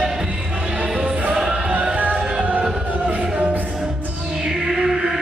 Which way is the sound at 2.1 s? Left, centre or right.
Right.